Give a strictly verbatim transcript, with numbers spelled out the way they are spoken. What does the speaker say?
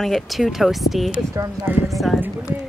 Want to get too toasty The storm's not in the sun.